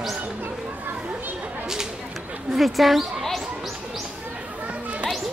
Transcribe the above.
うぜちゃん。